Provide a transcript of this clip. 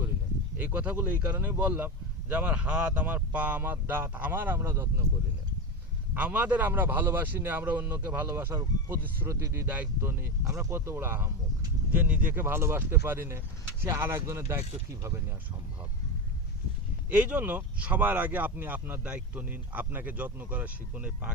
করি না। এই কথাগুলো এই কারণেই বললাম যে আমার হাত, আমার পা, আমার দাঁত, আমরা যত্ন করি না, আমাদের আমরা ভালোবাসি না, আমরা অন্যকে ভালোবাসার প্রতিশ্রুতি দিই, দায়িত্ব নিই। আমরা কত বড় আহাম্মক যে নিজেকে ভালোবাসতে পারি না, সে আর একজনের দায়িত্ব কিভাবে নেওয়া সম্ভব? এই জন্য সবার আগে আপনি আপনার দায়িত্ব নিন, আপনাকে যত্ন করা শিখুন। এই পা।